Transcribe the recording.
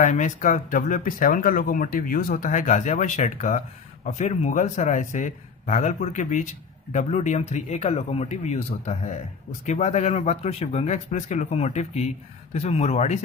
में इसका WFP 7 का लोकोमोटिव यूज़ होता है गाजियाबाद शेड का, और फिर मुगल सराय से भागलपुर के बीच WDM 3A का लोकोमोटिव यूज़ होता है। उसके बाद अगर मैं बात करूँ शिवगंगा एक्सप्रेस के लोकोमोटिव की, तो इसमें मुरवाड़ी से